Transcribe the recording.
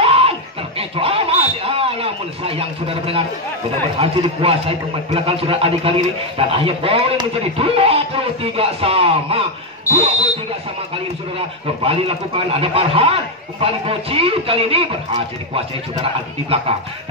Terkecoh masih, namun sayang saudara pendengar, sudah berhasil dikuasai pemain belakang saudara Adi kali ini, dan akhirnya poin menjadi 23 sama. 23 sama kali ini saudara. Kembali lakukan ada Farhan, kembali Boci kali ini berhasil dikuasai saudara Adi di belakang.